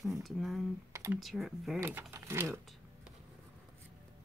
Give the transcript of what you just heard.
And then interior, very cute.